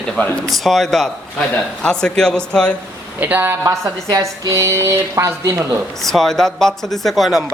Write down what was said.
পারেন। 6 দাঁত। 6 দাঁত। আছে কি অবস্থায়? এটা বাচ্চা দিছে আজকে 5 দিন হলো। 6 দাঁত, বাচ্চা দিছে কয় নাম্বার?